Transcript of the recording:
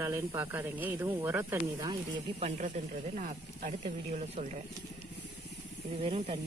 பார்க்காதீங்க, இதுவும் உர தண்ணி தான். இது எப்படி பண்ணுறதுன்றது நான் அடுத்த வீடியோவில் சொல்கிறேன். இது வெறும் தண்ணி.